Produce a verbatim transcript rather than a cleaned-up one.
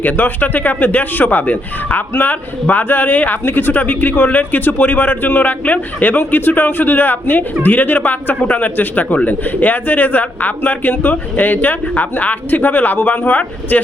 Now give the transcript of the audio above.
দশটা থেকে আপনি দেড়শো পাবেন। আপনার বাজারে আপনি কিছুটা বিক্রি করলেন, কিছু পরিবারের জন্য রাখলেন এবং কিছুটা অংশ দিয়ে আপনি ধীরে ধীরে বাচ্চা ফোটানোর চেষ্টা করলেন। As a result আপনার কিন্তু এটা আপনি আর্থিকভাবে লাভবান হওয়ার চেষ্টা।